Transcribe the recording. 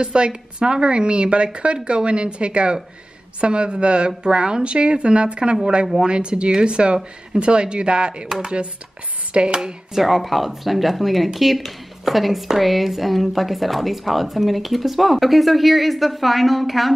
Just like, it's not very me, but I could go in and take out some of the brown shades, and that's kind of what I wanted to do. So until I do that, it will just stay. These are all palettes that I'm definitely gonna keep. Setting sprays, and like I said, all these palettes I'm gonna keep as well. Okay, so here is the final count.